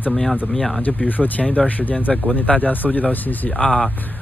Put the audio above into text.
怎么样怎么样。就比如说前一段时间在国内大家搜集到信息啊。